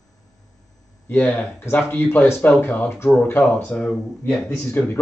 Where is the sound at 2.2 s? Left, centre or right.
Left.